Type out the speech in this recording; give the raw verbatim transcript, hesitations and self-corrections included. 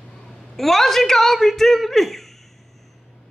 Why she call me Tiffany?